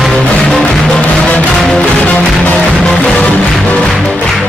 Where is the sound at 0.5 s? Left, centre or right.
Centre.